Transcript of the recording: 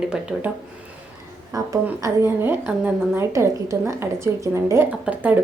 പറ്റും കേട്ടോ. അപ്പം അത് ഞാൻ ഒന്ന് നന്നായിട്ട് ഇളക്കിയിട്ടൊന്ന് അടച്ചു വയ്ക്കുന്നുണ്ട്. അപ്പുറത്തെ.